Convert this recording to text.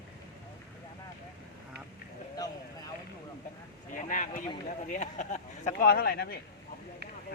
ครับ ต้องไม่เอาไว้อยู่หรอก พญานาคไม่อยู่แล้วตอนเนี้ย สกอร์เท่าไหร่นะพี่?